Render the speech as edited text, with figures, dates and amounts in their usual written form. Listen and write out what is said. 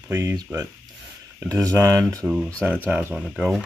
Please, but designed to sanitize on the go.